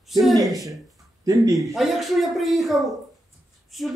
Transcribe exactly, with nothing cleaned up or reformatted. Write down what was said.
Тим більше. Тим більше. А якщо я приїхав сюди,